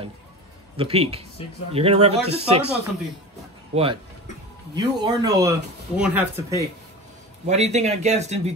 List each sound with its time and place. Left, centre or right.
0.7 s speech: centre
3.7 s speech: centre
7.4 s speech: centre